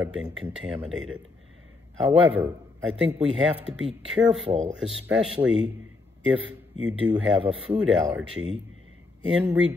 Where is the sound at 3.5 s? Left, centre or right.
Centre.